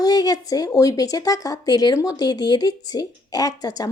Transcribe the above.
হয়ে গেছে, ওই বেঁচে থাকা তেলের মধ্যে দিয়ে দিচ্ছি 1 চা।